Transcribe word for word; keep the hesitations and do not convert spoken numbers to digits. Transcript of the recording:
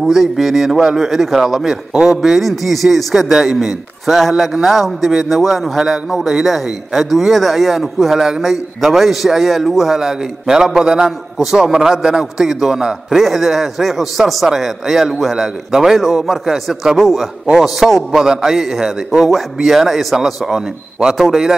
Huuday beeniyeen, waa loo celi karaa damiirka oo beenintiisay iska daa'imeen. Fa ahlagnaahum, dabeedna waanu halaagnow dhah Ilaahay, adduunyada ayaanu ku halaagnay, dabayshi ayaa lagu halaagay. Meelo badanaan kusoo marna, haddanaan ku tegi doonaa. Riixda ahayd riixu sarsar aheed ayaa lagu halaagay, dabayl oo markaasi qabow ah oo sawd badan ayay ahaaday oo wax biyaana aysan la soconin. Waa towdha.